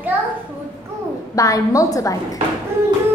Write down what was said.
Go to school. By motorbike.